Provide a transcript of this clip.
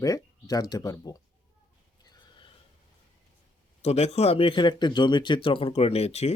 জানতে পারবো। তো দেখো, আমি এখানে একটা জমির চিত্র অঙ্কন করে নিয়েছি।